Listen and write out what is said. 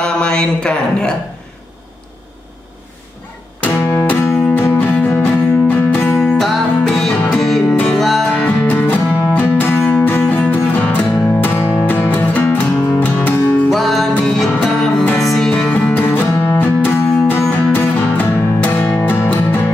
Mainkan ya. Tapi inilah wanita masih.